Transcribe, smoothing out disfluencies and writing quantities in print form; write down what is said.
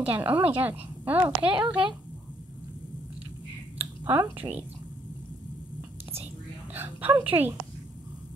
Again, oh my god. Oh, okay, okay. Palm trees. Let's see. Palm tree.